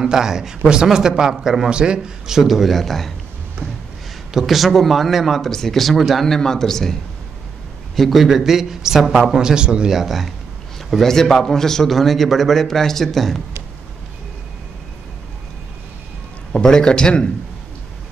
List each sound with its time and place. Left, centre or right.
0.0 s a man's voice: centre
1.7 s a man's voice: centre
4.3 s a man's voice: centre
6.2 s a man's voice: centre
9.9 s a man's voice: centre
10.9 s a man's voice: centre
16.6 s speech: centre